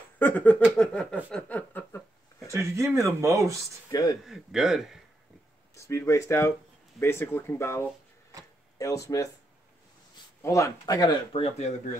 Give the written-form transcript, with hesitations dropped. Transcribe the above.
Dude, you gave me the most. Good. Good. Speedway Stout, basic looking bottle, AleSmith. Hold on, I gotta bring up the other beer.